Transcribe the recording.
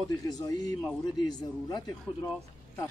غذایی مورد ضرورت خود را.